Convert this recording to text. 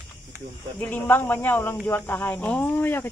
Di Limbang banyak orang jual tahai ni. Oh, ya.